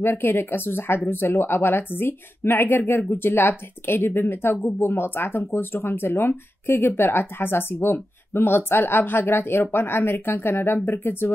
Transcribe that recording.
ከይደቀሱ ዝሓድሩ ዘለዉ ኣባላት እዚ መዕገርገር ጉጅለ ኣብ ትሕቲ ቀይዲ ብምእታው ግቡእ መቕፃዕቶም ክወስዱ ከም ዘለዎም ክግበር ኣተሓሳሲቦም። ብምቕፃል ኣብ ሃገራት ኤሮጳን ኣሜሪካን ካናዳን ብርክት ዝበሉ።